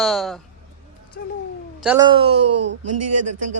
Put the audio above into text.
ચલો ચલો મંદિરે દર્શન.